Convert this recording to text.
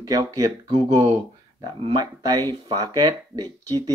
Keo kiệt Google đã mạnh tay phá két để chi.